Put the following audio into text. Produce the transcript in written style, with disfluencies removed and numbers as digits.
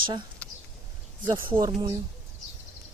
За формою.